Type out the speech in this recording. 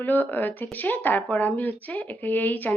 থেকে এসে তারপর আমি হচ্ছে এই।